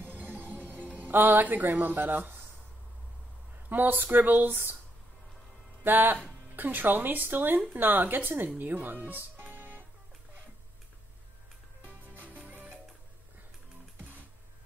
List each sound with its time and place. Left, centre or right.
0.0 s music: right
0.9 s speech: right
3.6 s speech: right
5.9 s speech: right
8.5 s music: right
12.4 s music: right